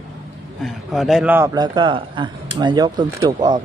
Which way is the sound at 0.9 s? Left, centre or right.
Centre.